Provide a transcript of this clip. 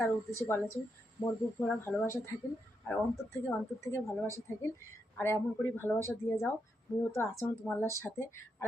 তার উদ্দেশ্যে বলেছুং, মোর বুক ভরা ভালোবাসা থাকিল, আর অন্তর থেকে অন্তর থেকে ভালোবাসা থাকিল। আর এমন করি ভালোবাসা দিয়ে যাও, মুইও তো আছং তোমার সাথে। আর।